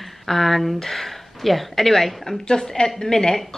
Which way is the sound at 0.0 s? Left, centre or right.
Centre.